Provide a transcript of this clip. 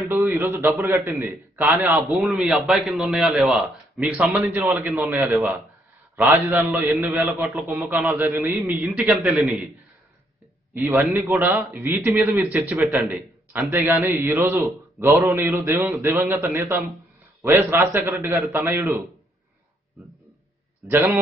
ఈరోజు డబ్బులు కట్టింది, కానీ ఆ భూములు మీ అబ్బాయి కింద ఉన్నాయా లేవా? మీకు సంబంధించిన వాళ్ళ కింద ఉన్నాయా లేవా? రాజధానిలో ఎన్ని వేల కోట్ల కుంభకోణాలు జరిగినాయి, మీ ఇంటికి ఎంత వెళ్ళినాయి? ఇవన్నీ కూడా వీటి మీద మీరు చర్చ పెట్టండి. అంతేగాని ఈరోజు గౌరవనీయులు దివంగత నేత వైఎస్ రాజశేఖర రెడ్డి గారి తనయుడు జగన్మోహన్